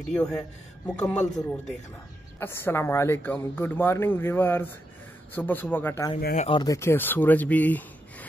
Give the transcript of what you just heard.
Video है, मुकम्मल ज़रूर देखना। अस्सलाम वालेकुम, good morning viewers. सुबह सुबह का टाइम है और देखिए सूरज भी।